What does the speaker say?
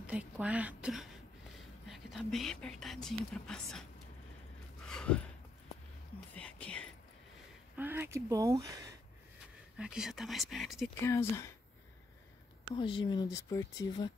34. Aqui tá bem apertadinho pra passar. Vamos ver aqui. Ah, que bom. Aqui já tá mais perto de casa. Ó, o gimno desportivo.